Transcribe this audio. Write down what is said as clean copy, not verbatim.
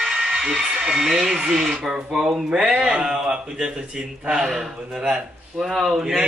It's amazing performance. Wow, aku jatuh cinta loh, beneran. Wow, ini.